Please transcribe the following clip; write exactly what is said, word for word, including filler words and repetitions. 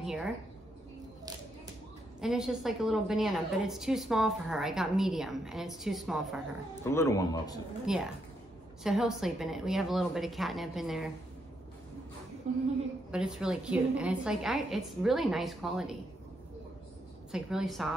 Here. And it's just like a little banana, but it's too small for her. I got medium and it's too small for her. The little one loves it. Yeah. So he'll sleep in it. We have a little bit of catnip in there. But it's really cute. And it's like, I, it's really nice quality. It's like really soft.